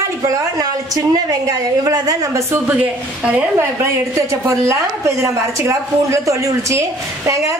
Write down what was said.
தக்காளி பழம், 4 சின்ன வெங்காயம், இவ்வளோதான் நம்ம சூப்புக்கு. நம்ம இப்போ எடுத்து வச்ச பொருள்லாம் இப்போ இது நம்ம அரைச்சிக்கலாம். பூண்டுல தொல்லி உளிச்சி வெங்காயம்.